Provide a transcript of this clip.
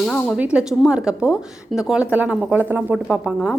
அவங்க வீட்டில் சும்மா இருக்கப்போ இந்த கோலத்தெல்லாம் நம்ம கோலத்தெல்லாம் போட்டு பார்ப்பாங்களாம்.